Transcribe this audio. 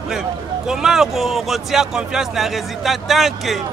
Preuve. Comment okotia confiance na résultat tant que?